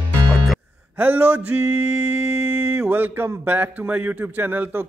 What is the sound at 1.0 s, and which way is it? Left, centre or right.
Speech, right.